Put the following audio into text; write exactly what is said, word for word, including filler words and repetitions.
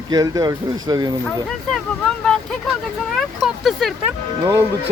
Geldi arkadaşlar yanımıza. Arkadaşlar babam ben tek alacak sanıyorum, koptu sırtım. Ne oldu?